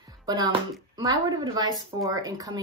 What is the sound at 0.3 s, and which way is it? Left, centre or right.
Speech, centre.